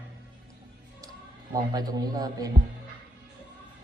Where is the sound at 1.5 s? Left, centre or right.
Centre.